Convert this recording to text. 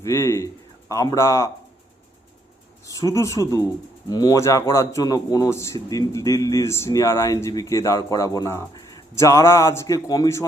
আমরা শুধু শুধু মজা করার জন্য কোনো দিল্লির সিনিয়র আইনজীবীকে দাঁড় করাবো না। যারা আজকে কমিশন।